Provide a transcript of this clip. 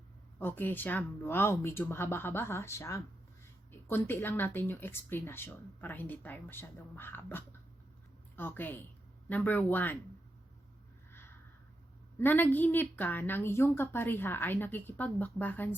Okay, 9. Wow, medyo mahaba-haba ha, 9. Konti lang natin yung explanation para hindi tayo masyadong mahaba. Okay, number 1. Nanaginip ka na ang iyong kapareha ay nakikipagbakbakan.